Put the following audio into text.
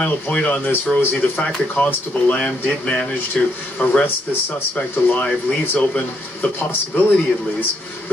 Final point on this, Rosie, the fact that Constable Lamb did manage to arrest this suspect alive leaves open the possibility, at least,